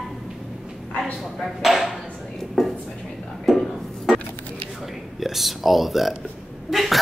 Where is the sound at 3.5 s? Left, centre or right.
Centre.